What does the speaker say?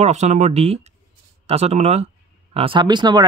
Option number D. তাৰপিছত তোমালোকৰ 26 number.